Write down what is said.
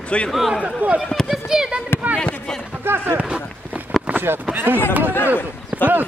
Sorin. Deschide, Andrei.